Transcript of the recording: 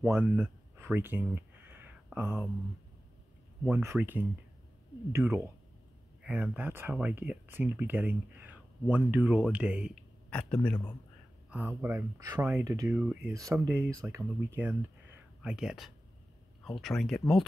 One freaking doodle. And that's how I seem to be getting one doodle a day at the minimum. What I'm trying to do is some days, like on the weekend, I'll try and get multiple.